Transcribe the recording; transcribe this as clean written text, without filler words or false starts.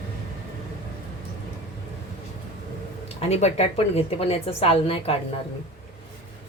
आणि बटाट पण घेते, पण याचं साल नाही काढणार मी.